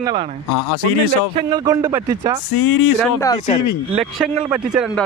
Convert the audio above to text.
ആ series of ലക്ഷങ്ങൾ കൊണ്ട് പറ്റിച്ച സീരീസ് ഓഫ് രണ്ടാൾക്കാർ. ഡിസീവിങ്. ലക്ഷങ്ങൾ പറ്റിച്ച.